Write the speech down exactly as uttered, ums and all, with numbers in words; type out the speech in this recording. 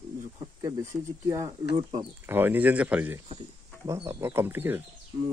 জোখতকৈ বেছি যেতিয়া ৰ'দ পাব, হয়, নিজে নিজে ফাটি যায়। ফাটি যায়। বা বৰ কমপ্লিকেটেড। মোৰ।